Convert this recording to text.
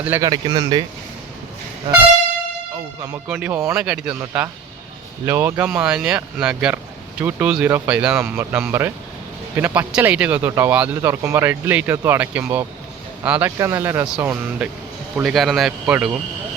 അതിലൊക്കെ അടയ്ക്കുന്നുണ്ട്. ഓ, നമുക്ക് വേണ്ടി ഹോണൊക്കെ അടിച്ചു തന്നുട്ടാ. ലോകമാന്യ നഗർ 2205 ഇതാണ് നമ്പർ. പിന്നെ പച്ച ലൈറ്റൊക്കെ എത്തും കേട്ടോ. വാതിൽ തുറക്കുമ്പോൾ റെഡ് ലൈറ്റ് എത്തും, അടയ്ക്കുമ്പോൾ. അതൊക്കെ നല്ല രസമുണ്ട്. പുള്ളിക്കാരൻ എപ്പോൾ എടുക്കും.